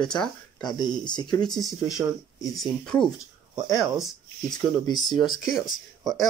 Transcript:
Better that the security situation is improved, or else it's going to be serious chaos, or else.